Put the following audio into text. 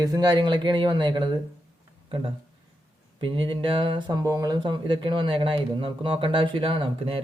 കേസും കാര്യങ്ങളൊക്കെയാണ് ഈ വന്നേക്കണത് കണ്ട. പിന്നെ ഇതിന്റെ സംഭവങ്ങളും ഇതൊക്കെയാണ് വന്നേക്കണത്. ഇതൊന്നും നമുക്ക് നോക്കേണ്ട ആവശ്യമില്ല. നമുക്ക് നേരെ.